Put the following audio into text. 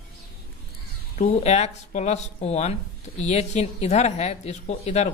2x plus 1, तो ये चिन्ह इधर है तो इसको इधर।